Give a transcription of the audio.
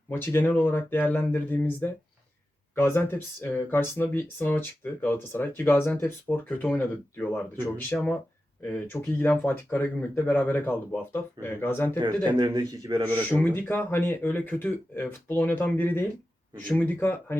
Maçı genel olarak değerlendirdiğimizde Gaziantep karşısında bir sınava çıktı Galatasaray. Ki Gaziantepspor kötü oynadı diyorlardı çoğu kişi ama çok iyi giden Fatih Karagümrük'te berabere kaldı bu hafta. Gaziantep'te de Evet, kendi evinde 2-2 berabere kaldı. Şumudica hani öyle kötü futbol oynatan biri değil. Şumudica hani